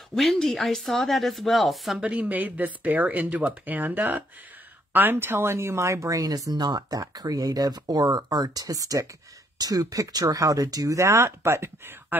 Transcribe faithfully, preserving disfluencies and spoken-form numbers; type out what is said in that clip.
Wendy, I saw that as well. Somebody made this bear into a panda. I'm telling you, my brain is not that creative or artistic to picture how to do that, but I